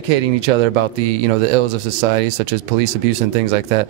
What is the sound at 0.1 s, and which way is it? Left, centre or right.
Speech, right.